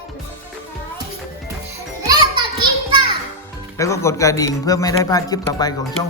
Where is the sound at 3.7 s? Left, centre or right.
Centre.